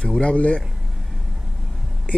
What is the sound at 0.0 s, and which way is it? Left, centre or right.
Speech, centre.